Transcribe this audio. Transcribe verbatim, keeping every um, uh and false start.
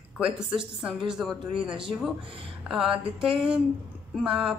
Което също съм виждала дори на живо. А, дете ма,